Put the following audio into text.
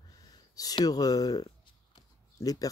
sur les personnes.